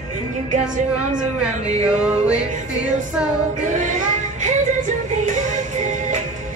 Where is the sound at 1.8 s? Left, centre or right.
Centre.